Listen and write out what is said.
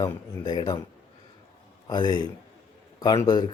இந்த இடம். அதை காண்பதற்கு.